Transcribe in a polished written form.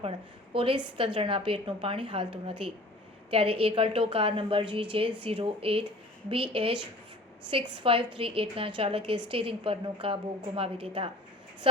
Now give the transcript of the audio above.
પણ પોલીસ તંત્રના પેટનું પાણી હાલતું નથી. ત્યારે એક Alto car number GJ 08 BH 6538ના ચાલકે સ્ટીયરિંગ પરનો કાબુ ગુમાવી દેતા.